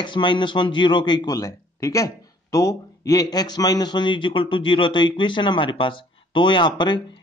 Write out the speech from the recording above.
X minus 1 0 के equal है, ठीक है। तो ये x minus 1 is equal to 0 तो इक्वेशन हमारे पास, तो यहाँ पर।